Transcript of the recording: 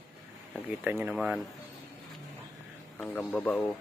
Nakita nyo naman hanggang baba oh.